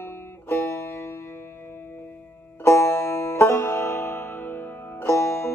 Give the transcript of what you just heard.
(no speech)